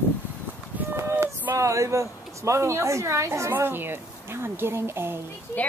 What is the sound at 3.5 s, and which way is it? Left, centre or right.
A woman's voice, right.